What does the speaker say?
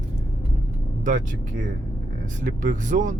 Датчики сліпих зон.